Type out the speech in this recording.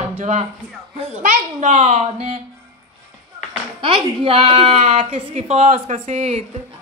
Va. Ma no, ne. Egghia, che schifosa ca siti.